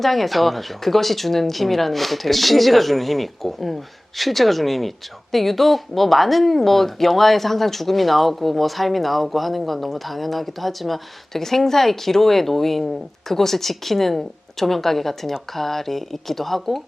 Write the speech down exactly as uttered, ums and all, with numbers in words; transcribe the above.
현장에서 당연하죠. 그것이 주는 힘이라는 것도 되게 크니까. 씨지가 주는 힘이 있고 음. 실제가 주는 힘이 있죠. 근데 유독 뭐 많은 뭐 네. 영화에서 항상 죽음이 나오고 뭐 삶이 나오고 하는 건 너무 당연하기도 하지만 되게 생사의 기로에 놓인 그곳을 지키는 조명가게 같은 역할이 있기도 하고.